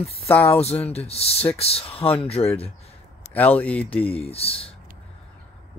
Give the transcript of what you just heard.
1,600 LEDs.